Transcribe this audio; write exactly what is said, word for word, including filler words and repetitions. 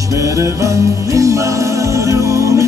Ich werde, wann immer du mich